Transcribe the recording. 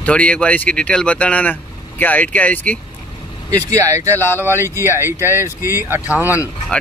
थोड़ी एक बार इसकी डिटेल बताना ना, क्या हाइट क्या है इसकी? इसकी हाइट है, लाल वाली की हाइट है इसकी 58।